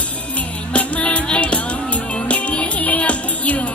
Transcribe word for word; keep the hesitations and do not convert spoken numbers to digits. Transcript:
เหนื่อยมามากไอ้ลองอยู่เงียบๆอยู่